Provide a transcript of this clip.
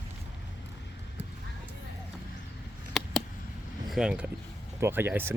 เครื่องตัวขยายสัญ